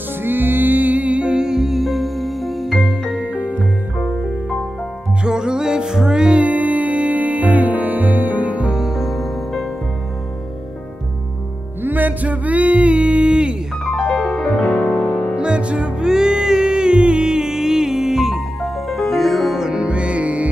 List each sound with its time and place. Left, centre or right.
0.2 s music: right; by 3.1 s centre
3.3 s music: right
5.2 s music: centre
6.4 s music: right
8.7 s music: centre
11.8 s a sound: right; by 13.6 s centre
13.9 s music: centre
14.6 s music: left
15.3 s music: centre
19.6 s music: centre